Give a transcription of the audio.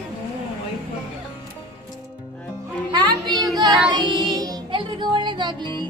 Happy Ugadi, ಎಲ್ರಿಗೂ ಒಳ್ಳೇದಾಗ್ಲಿ.